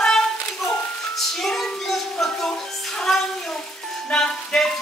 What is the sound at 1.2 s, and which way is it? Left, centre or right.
Music, centre.